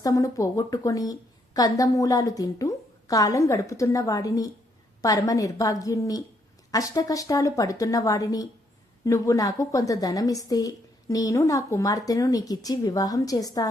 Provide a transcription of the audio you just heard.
సమస్తమును పోగొట్టుకొని కందమూలాలు తింటూ కాలం గడుపుతున్నవాడిని, పరమ నిర్భాగ్యుణ్ణి, అష్టకష్టాలు పడుతున్నవాడిని. నువ్వు నాకు కొంత ధనమిస్తే నేను నా కుమార్తెను నీకిచ్చి వివాహం చేస్తాను.